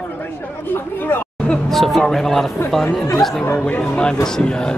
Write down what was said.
So far, we have a lot of fun in Disney. We're waiting in line to see